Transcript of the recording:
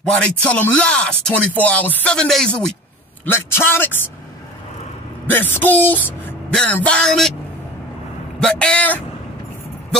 While they tell them lies 24 hours, 7 days a week. Electronics, their schools, their environment, the air, the